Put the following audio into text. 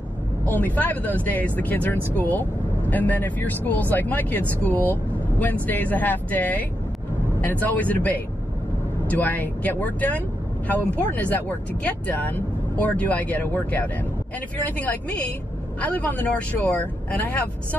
Only 5 of those days the kids are in school. And then if your school's like my kids' school, Wednesday's a half day, and it's always a debate. Do I get work done? How important is that work to get done? Or do I get a workout in? And if you're anything like me, I live on the North Shore and I have some